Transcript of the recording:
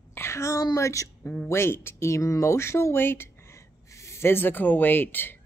How much weight, emotional weight, physical weight,